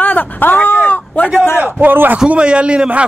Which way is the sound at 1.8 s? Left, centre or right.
Right.